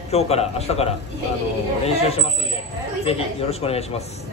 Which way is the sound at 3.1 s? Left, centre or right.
Centre.